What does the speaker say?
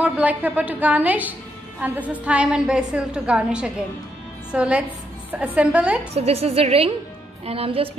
More black pepper to garnish, and this is thyme and basil to garnish again. So let's assemble it. So this is the ring, and I'm just